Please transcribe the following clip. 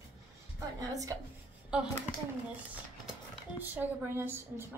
Alright, now let's go. I'll have to bring this so I can bring this into my